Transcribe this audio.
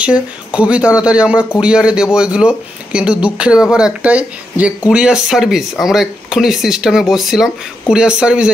খুবই তাড়াতাড়ি আমরা কুরিয়ারে দেবো এগুলো, কিন্তু দুঃখের ব্যাপার একটাই যে কুরিয়ার সার্ভিস, আমরা এক্ষুনি সিস্টেমে বসছিলাম, কুরিয়ার সার্ভিস।